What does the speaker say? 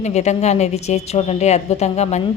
విధంగా అనేది చేసి చూడండి, అద్భుతంగా మంచి.